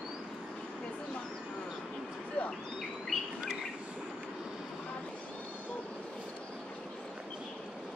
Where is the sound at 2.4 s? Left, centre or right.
Left.